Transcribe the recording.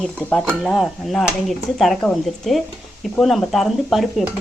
எடுத்து பார்த்தீங்களா, நல்லா அடங்கிடுத்து, திறக்க வந்துடுது. இப்போது நம்ம திறந்து பருப்பு எப்படி